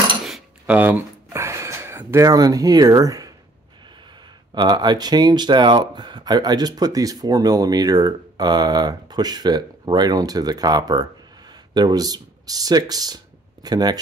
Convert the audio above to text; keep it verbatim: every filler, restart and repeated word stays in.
Um, down in here, uh, I changed out, I, I just put these four millimeter uh, push fit right onto the copper. There was six connections.